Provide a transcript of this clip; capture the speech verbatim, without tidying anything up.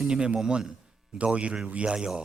예수님의 몸은 너희를 위하여.